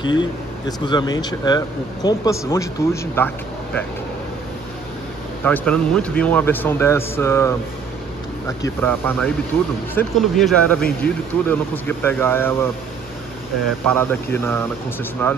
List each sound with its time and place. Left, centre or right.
0.0 s speech: centre
5.4 s speech: centre
13.8 s speech: centre